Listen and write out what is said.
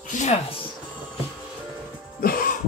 Yes!